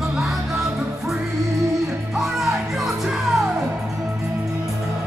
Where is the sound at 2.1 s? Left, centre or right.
Centre.